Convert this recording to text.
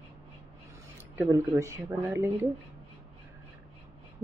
Double crochet बना लेंगे।